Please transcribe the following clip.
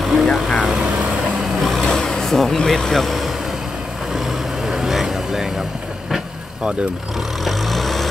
ระยะห่าง 2 เมตรครับ แรงครับแรงครับ ท่อเดิม